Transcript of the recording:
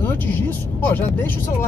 Antes disso, ó, já deixa o seu like.